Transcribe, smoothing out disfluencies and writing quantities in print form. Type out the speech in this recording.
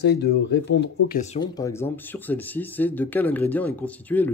Essaye de répondre aux questions. Par exemple, sur celle-ci, c'est de quel ingrédient est constitué le